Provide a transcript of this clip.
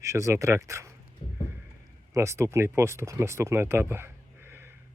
Ще за трактором. Наступний поступ, наступна етапа.